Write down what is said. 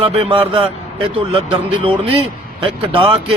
ماردا، ایہہ توں ڈرن دی لوڑ نہیں۔ اک ڈا کے۔